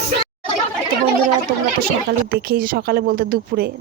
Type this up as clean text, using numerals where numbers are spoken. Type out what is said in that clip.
তো বন্ধুরা, তোমরা তো সকালে দেখেই, সকালে বলতে দুপুরে।